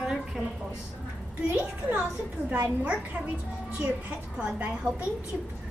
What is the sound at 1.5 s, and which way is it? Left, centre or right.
A woman's voice, centre.